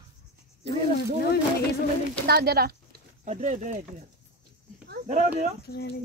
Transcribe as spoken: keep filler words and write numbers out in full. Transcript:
Tao dira. Adre, adre, adre. Dara, dara.